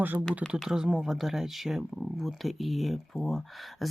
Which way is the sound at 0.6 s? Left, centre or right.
Centre.